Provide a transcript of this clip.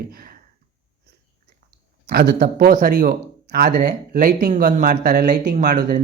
ಅದು ತಪ್ಪೋ ಸರಿಯೋ, ಆದರೆ ಲೈಟಿಂಗ್ ಒಂದು ಮಾಡ್ತಾರೆ. ಲೈಟಿಂಗ್ ಮಾಡೋದ್ರಿಂದ.